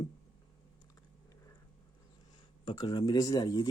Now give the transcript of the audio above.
Bakın Ramireziler 7.